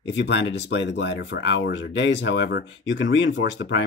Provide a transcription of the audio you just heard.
If you plan to display the glider for hours or days, however, you can reinforce the primary